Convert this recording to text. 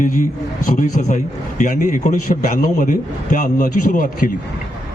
जी सुरेश ससाई यांनी 1992मध्ये त्या आंदोलनाची सुरुवात केली.